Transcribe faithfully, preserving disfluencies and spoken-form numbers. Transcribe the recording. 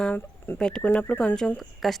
పెట్టుకున్నప్పుడు కొంచెం కష్టం.